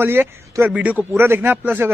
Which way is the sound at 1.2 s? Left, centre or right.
Right.